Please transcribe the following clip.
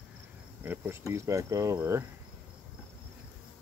I'm going to push these back over.